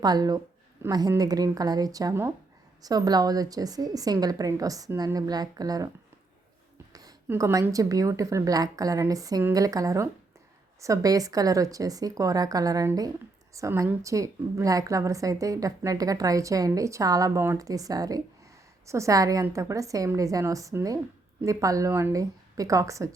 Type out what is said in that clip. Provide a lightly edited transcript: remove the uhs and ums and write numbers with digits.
పళ్ళు mehndi green colour ఇచ్చాము. So blouse వచ్చేసి సింగిల్ ప్రింట్ వస్తుందండి, బ్లాక్ కలర్. ఇంకో మంచి beautiful black colour అండి, single colour. So base colour వచ్చేసి కోరా కలర్ అండి. సో మంచి బ్లాక్ లవర్స్ అయితే డెఫినెట్గా ట్రై చేయండి, చాలా బాగుంటుంది ఈ శారీ. సో శారీ అంతా కూడా సేమ్ డిజైన్ వస్తుంది. ఇది పళ్ళు అండి, పికాక్స్ వచ్చి.